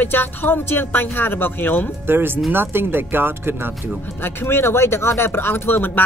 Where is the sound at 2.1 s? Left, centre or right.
Right.